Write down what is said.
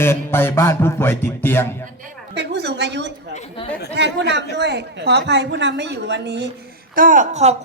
ดินไปบ้านผู้ป่วยติดเตียง เป็นผู้สูงอายุ แทนผู้นำด้วย ขออภัยผู้นำไม่อยู่วันนี้ ก็ขอบ